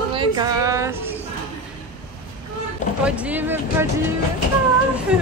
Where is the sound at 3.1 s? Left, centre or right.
Centre.